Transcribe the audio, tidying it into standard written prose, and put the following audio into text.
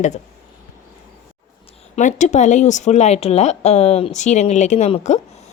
മറ്റു പല യൂസ്ഫുള്ളായിട്ടുള്ള ശീലങ്ങളിലേക്ക് നമുക്ക്.